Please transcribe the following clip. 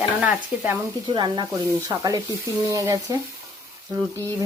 কেননা আজকে তেমন কিছু রান্না করিনি। সকালে টিফিন নিয়ে গেছে, রুটি।